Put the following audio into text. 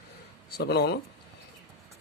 So அப்போ என்ன வரும்?